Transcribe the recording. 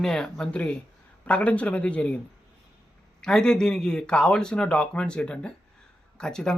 మంత్రి ప్రకటించడం అయితే జరిగింది. అయితే దీనికి కావాల్సిన డాక్యుమెంట్స్ ఏంటంటే ఖచ్చితంగా.